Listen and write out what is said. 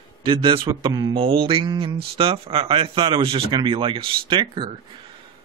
Did this with the molding and stuff. I thought it was just going to be like a sticker.